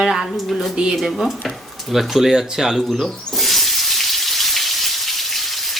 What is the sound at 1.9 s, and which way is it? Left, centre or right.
Speech, centre.